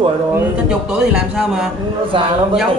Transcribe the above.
Tuổi rồi. Cả chục tuổi thì làm sao mà nó già lắm, giống.